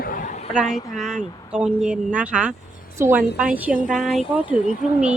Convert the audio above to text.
ปลายทางตอนเย็นนะคะ ส่วนไปเชียงรายก็ถึงพรุ่งนี้